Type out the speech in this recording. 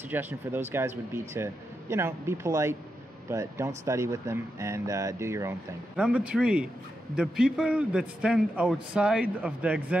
Suggestion for those guys would be to, you know, be polite, but don't study with them and do your own thing. Number 3, the people that stand outside of the exam.